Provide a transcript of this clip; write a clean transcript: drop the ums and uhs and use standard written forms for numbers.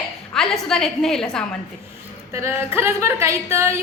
आलं सुद्धा नाहीत न्यायला सामान ते. तर खरंच बरं का इथं.